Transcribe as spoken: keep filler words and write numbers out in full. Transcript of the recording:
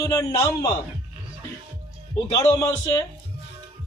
નામમાં ઉઘાડવામાં આવશે.